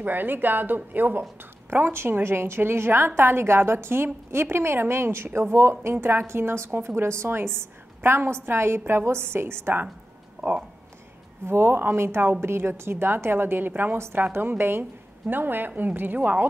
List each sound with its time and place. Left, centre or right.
0.0 s a woman's voice: right
13.9 s a woman's voice: right
14.6 s a woman's voice: right